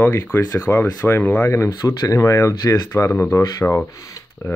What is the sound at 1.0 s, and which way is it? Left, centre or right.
Speech, left.